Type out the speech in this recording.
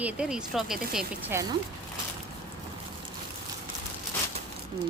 అయితే రీస్టాక్ అయితే చేపించాను.